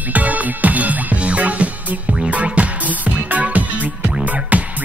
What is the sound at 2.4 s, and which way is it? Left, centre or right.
Music, right.